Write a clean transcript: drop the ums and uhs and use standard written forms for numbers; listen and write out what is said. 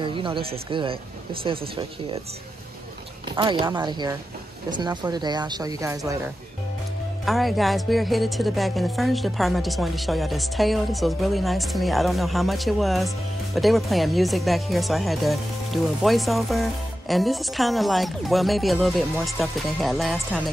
You know this is good. This says it's for kids. All right, y'all, I'm out of here. That's enough for today. I'll show you guys later. All right, guys, we are headed to the back in the furniture department. I just wanted to show y'all this table. This was really nice to me. I don't know how much it was, but they were playing music back here, so I had to do a voiceover. And this is kind of like, well, maybe a little bit more stuff that they had last time. They